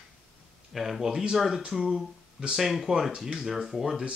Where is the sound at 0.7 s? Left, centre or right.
Centre.